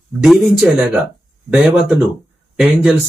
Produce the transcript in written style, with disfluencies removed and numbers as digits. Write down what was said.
దీవించేలాగా దేవతలు, ఏంజల్స్.